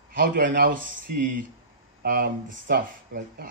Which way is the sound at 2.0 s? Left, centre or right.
Right.